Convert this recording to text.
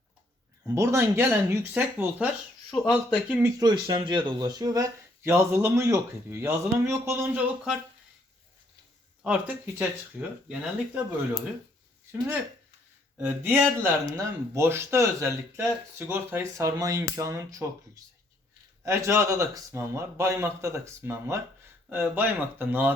Buradan gelen yüksek voltaj şu alttaki mikro işlemciye de ulaşıyor ve yazılımı yok ediyor. Yazılım yok olunca o kart artık hiçe çıkıyor. Genellikle böyle oluyor. Şimdi diğerlerinden Bosch'ta özellikle sigortayı sarma imkanın çok yüksek. ECA'da da kısmen var. Baymak'ta da kısmen var. Baymak'ta nadir.